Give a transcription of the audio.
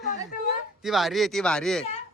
ती भारी आहे, ती भारी आहे.